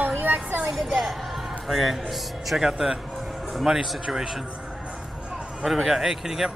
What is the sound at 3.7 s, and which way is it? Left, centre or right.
Speech, centre.